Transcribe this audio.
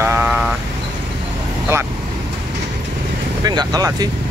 Telat. Tapi nggak telat sih.